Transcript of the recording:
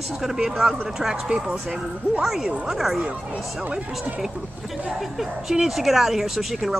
This is going to be a dog that attracts people saying, who are you? What are you? It's so interesting. She needs to get out of here so she can relax.